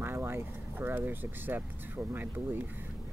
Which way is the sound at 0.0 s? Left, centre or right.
Right.